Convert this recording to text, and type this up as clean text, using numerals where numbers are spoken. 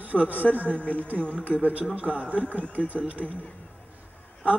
अवसर हमें मिलते हैं उनके वचनों का आदर करके चलते हैं।